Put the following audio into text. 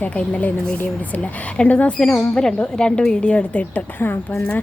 ഇന്നലെ ഒന്നും വീഡിയോ പിടിച്ചില്ല. 2 ദിവസത്തിന് മുമ്പ് രണ്ട് വീഡിയോ എടുത്തിട്ട്. അപ്പോൾ എന്നാൽ.